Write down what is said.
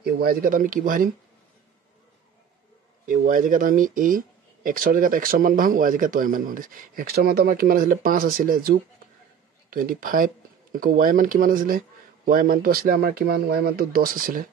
এই ৱাই জেগাত আমি কি বহাই দিম? এই ৱাই জেগাত আমি এই এক্সৰ জেগাত এক্সৰ মান বহাম, ৱাই জেগাত ৱাই মান বহাম। এক্সৰ মানটো আমাৰ কিমান আছিলে? 5 আছিলে, যোগ 25। আকৌ ৱাই মান কিমান আছিলে? ৱাই মানটো আছিলে আমাৰ কিমান? ৱাই মানটো 10 আছিলে।